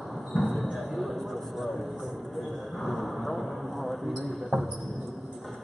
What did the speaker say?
Yeah, he looks real slow.